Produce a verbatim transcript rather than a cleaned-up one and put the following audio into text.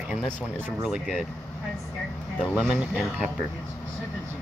And this one is really good. The lemon and pepper.